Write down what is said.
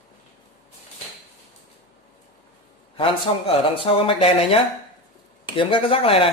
Hàn xong ở đằng sau cái mạch đèn này nhá. Kiếm các cái rắc này này.